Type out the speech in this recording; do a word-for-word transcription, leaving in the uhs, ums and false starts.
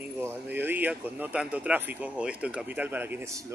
Domingo al mediodía, con no tanto tráfico, o esto en Capital para quienes lo